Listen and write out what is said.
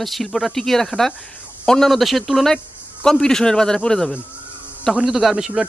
শিল্পটা টিকিয়ে রাখাটা অন্যান্য দেশের তুলনায় কম্পিটিশনের বাজারে পড়ে যাবেন, তখন কিন্তু গার্মেন্টস শিল্পটা।